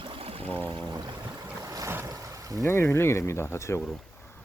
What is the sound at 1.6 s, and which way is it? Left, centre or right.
Boat, right.